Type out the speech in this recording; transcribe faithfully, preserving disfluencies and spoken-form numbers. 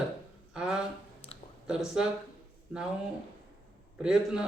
ಆ ತರ್ಸಕ್ಕೆ ನಾವು ಪ್ರಯತ್ನ.